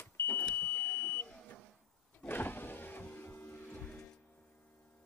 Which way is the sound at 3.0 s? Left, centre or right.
Left.